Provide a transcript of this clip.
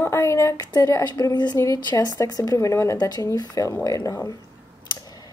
No a jinak tedy, až budu mít zase někdy čas, tak se budu věnovat natáčení filmu jednoho.